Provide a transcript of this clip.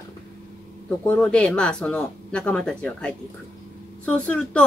ところで、まあその仲間たちは帰っていく。そうすると、